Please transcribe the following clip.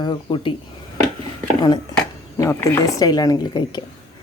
കൂട്ടി ആണ് north Indian സ്റ്റൈലാണെങ്കിൽ കഴിക്കുക.